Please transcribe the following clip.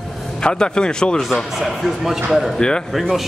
How did that feel in your shoulders though? That feels much better. Yeah? Bring those.